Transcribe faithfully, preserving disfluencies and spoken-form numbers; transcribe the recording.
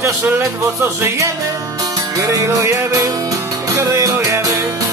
Chociaż ledwo co żyjemy, grillujemy, grillujemy.